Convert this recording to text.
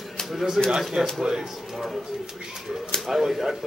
Dude, I can't play Marvel 2 for shit. I play.